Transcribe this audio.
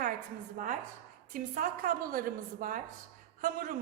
Kartımız var. Timsah kablolarımız var. Hamurumuz.